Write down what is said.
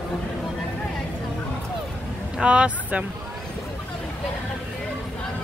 Awesome.